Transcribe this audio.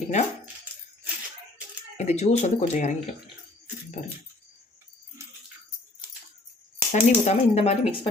இந்த ஜூஸ் வந்து கொஞ்சம் இறங்கிக்கும். பாருங்கள், தண்ணி ஊற்றாமல் இந்த மாதிரி மிக்ஸ்.